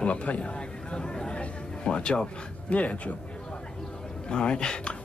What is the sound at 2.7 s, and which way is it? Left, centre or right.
Speech, left.